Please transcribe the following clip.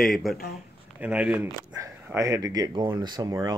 But and I didn't. I had to get going to somewhere else.